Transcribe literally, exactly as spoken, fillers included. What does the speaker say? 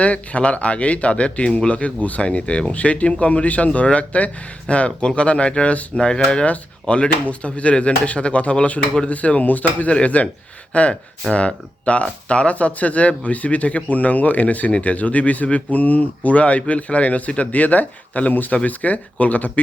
খেলার আগেই তাদের টিমগুলোকে গুছায় নিতে এবং সেই টিম কম্পিটিশন ধরে রাখতে হ্যাঁ Kolkata night Riders night Riders already মুস্তাফিজের এজেন্টের সাথে কথা বলা শুরু করে দিয়েছে এবং মুস্তাফিজের এজেন্ট হ্যাঁ তা তারা চাচ্ছে যে বিসিবি থেকে পূর্ণাঙ্গ এনওসি নিতে। যদি বিসিবি পুরো আইপিএল খেলার এনওসিটা দিয়ে দেয়, তাহলে মুস্তাফিজকে কলকাতা।